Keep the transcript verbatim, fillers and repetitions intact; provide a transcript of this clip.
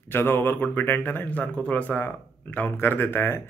ज़्यादा over confident है ना इंसान को थोड़ा सा डाउन कर देता है।